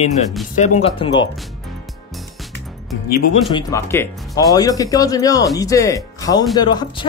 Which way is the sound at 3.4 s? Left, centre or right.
Centre.